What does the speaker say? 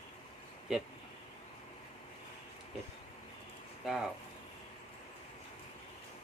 7 7 9